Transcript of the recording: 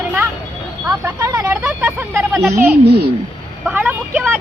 ಆ ಪ್ರಕರಣ ನಡೆದಂತ ಸಂದರ್ಭದಲ್ಲಿ ಬಹಳ ಮುಖ್ಯವಾಗಿ.